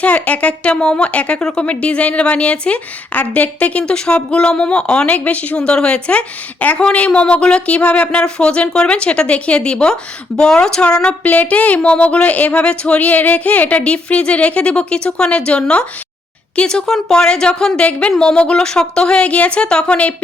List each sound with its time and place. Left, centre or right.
0.0 s speech: left
3.8 s speech: centre
5.5 s a woman's voice: centre
11.2 s a woman's voice: left